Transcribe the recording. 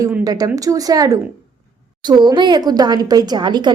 ఉండటం చూశాడు. సోమయ్యకు దానిపై జాలి.